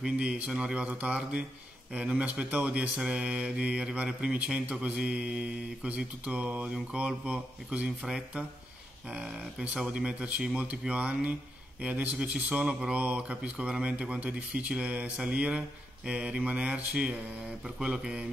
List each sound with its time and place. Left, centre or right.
0.0 s mantra: centre
2.0 s speech: centre
9.1 s mantra: centre
10.2 s speech: centre
17.9 s mantra: centre